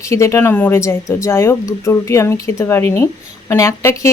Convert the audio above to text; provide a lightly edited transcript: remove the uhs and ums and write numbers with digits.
খিদেটা না মরে যায়। তো যাই হোক, দুটো রুটি আমি খেতে পারিনি, মানে একটা খেয়ে।